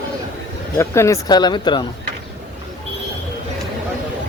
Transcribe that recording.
या कणीस खायला मित्रांनो.